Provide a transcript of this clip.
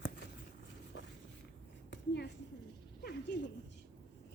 Nie, tak, 9.